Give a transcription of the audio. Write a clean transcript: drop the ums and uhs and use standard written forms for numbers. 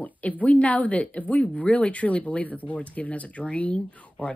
If we know that, if we really truly believe that the Lord's given us a dream or a